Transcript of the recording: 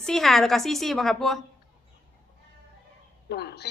45 แล้วก็ 44 บ่ค่ะปู่